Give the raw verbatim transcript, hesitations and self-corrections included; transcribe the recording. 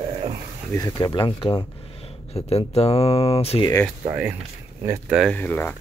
Dice que es blanca. setenta. Sí, esta es. Esta es la.